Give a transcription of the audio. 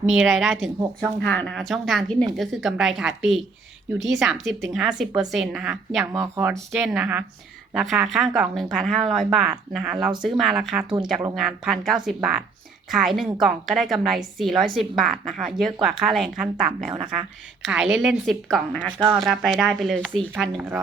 มีรายได้ถึง 6 ช่องทางนะคะ ช่องทางที่ 1 ก็คือกำไรขายปลีกอยู่ที่ 30-50%นะคะ อย่างมอคอลเจนนะคะ ราคาข้างกล่อง 1,500 บาทนะคะ เราซื้อมาราคาทุนจากโรงงาน 1,090 บาท ขาย 1 กล่องก็ได้กำไร 410 บาทนะคะ เยอะกว่าค่าแรงขั้นต่ำแล้วนะคะ ขายเล่นๆ 10 กล่องนะคะ ก็รับรายได้ไปเลย